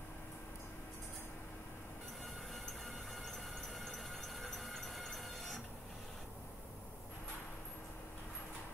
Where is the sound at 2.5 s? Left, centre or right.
Centre.